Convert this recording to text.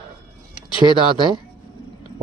6 दांत हैं।